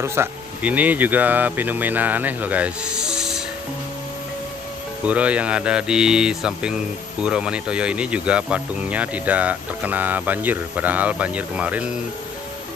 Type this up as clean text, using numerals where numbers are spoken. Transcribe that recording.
Rusak. Ini juga fenomena aneh loh guys. Pura yang ada di samping Pura Maniktoyo ini juga patungnya tidak terkena banjir. Padahal banjir kemarin.